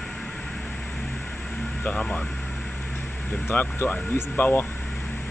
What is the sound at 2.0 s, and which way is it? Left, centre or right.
Speech, centre.